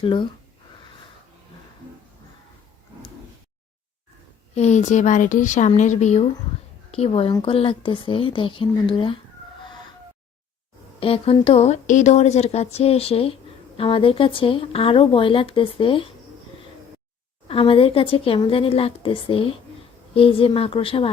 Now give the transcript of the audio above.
এই যে বাড়িটির সামনের ভিউ কি ভয়ঙ্কর লাগতেছে দেখেন বন্ধুরা। এখন তো এই দরজার কাছে এসে আমাদের কাছে আরও ভয় লাগতেছে, আমাদের কাছে কেমন জানি লাগতেছে। এই যে মাকড়সা।